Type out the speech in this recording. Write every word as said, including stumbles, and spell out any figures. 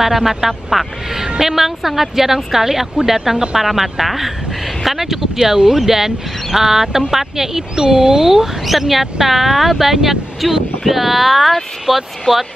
Parramatta Park. Memang sangat jarang sekali aku datang ke Parramatta karena cukup jauh dan uh, tempatnya itu ternyata banyak juga spot-spot.